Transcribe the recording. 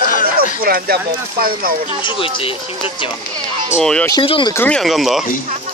불 앉아 뭐 빠져나오고. 힘주고 있지. 힘줬지 방금. 야, 힘줬는데 금이 안 간다.